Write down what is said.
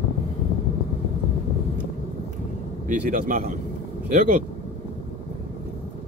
Wie sie das machen. Sehr gut.